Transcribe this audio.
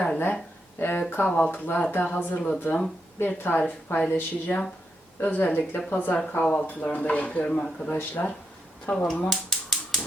Sizlerle kahvaltılarda hazırladığım bir tarifi paylaşacağım. Özellikle pazar kahvaltılarında yapıyorum arkadaşlar. Tavamı